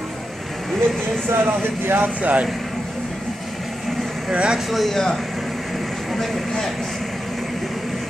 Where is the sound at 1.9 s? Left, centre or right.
Right.